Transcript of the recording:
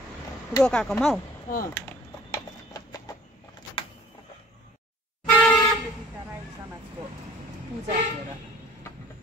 रोकाकोमा हौ। राई समाजको पूजा थियो र।